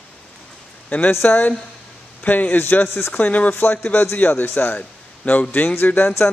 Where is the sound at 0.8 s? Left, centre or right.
Left.